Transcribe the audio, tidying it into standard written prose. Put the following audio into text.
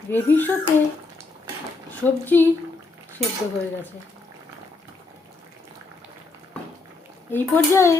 গ্রেভির সাথে সবজি সেদ্ধ হয়ে গেছে। এই পর্যায়ে।